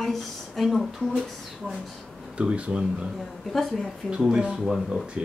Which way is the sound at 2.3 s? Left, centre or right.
Right.